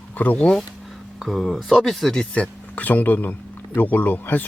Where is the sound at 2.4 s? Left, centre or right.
Left.